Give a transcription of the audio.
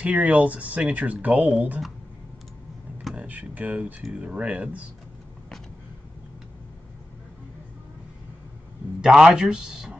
Materials Signatures Gold. I think that should go to the Reds. Dodgers,